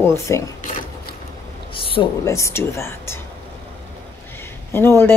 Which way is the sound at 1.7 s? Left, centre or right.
Left.